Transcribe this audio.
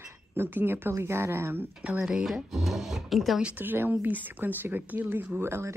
Não tinha para ligar a lareira. Então isto já é um vício. Quando chego aqui, ligo a lareira.